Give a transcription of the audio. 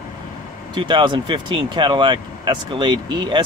2015 Cadillac Escalade.